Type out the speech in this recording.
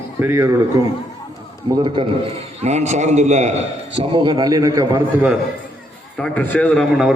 பெரியவர்களுக்கும் முதற்கண் நான் சார்ந்துள்ள சமூக நல்லிணக்க மருத்துவர் டாக்டர் சேதுராமன்.